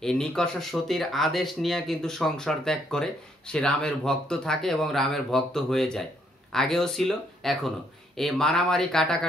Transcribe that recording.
এই নিকষা সতীর আদেশ নিয়ে কিন্তু সংসার ত্যাগ করে, সে রামের ভক্ত থাকে এবং রামের ভক্ত হয়ে যায়। আগেও ছিল, এখনো। এই মারামারি কাটাকাটি।